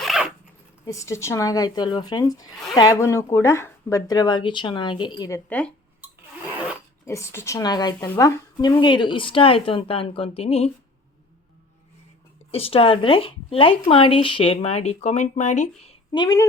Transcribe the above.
ಎಷ್ಟು ಚೆನ್ನಾಗಾಯಿತು ಅಲ್ವಾ ಫ್ರೆಂಡ್ಸ್? ಟ್ಯಾಬನ್ನು ಕೂಡ ಭದ್ರವಾಗಿ ಚೆನ್ನಾಗಿ ಇರುತ್ತೆ. ಎಷ್ಟು ಚೆನ್ನಾಗಾಯ್ತಲ್ವಾ? ನಿಮಗೆ ಇದು ಇಷ್ಟ ಆಯಿತು ಅಂತ ಅಂದ್ಕೊತೀನಿ. ಇಷ್ಟ ಆದರೆ ಲೈಕ್ ಮಾಡಿ, ಶೇರ್ ಮಾಡಿ, ಕಾಮೆಂಟ್ ಮಾಡಿ. ನೀವಿನ್ನೂ.